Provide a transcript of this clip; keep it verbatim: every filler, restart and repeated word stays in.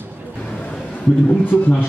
Mit dem Umzug nach